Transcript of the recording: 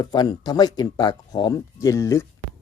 ฟันทำให้กลิ่นปากหอมเย็นลึก